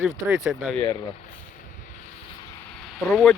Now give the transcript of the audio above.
30, мабуть. Проводь.